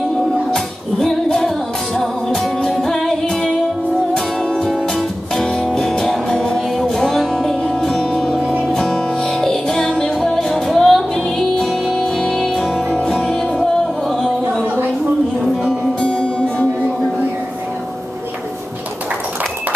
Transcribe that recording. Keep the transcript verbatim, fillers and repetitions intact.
In love songs into my ear. You got me where you want me. You got me where you want me. Oh.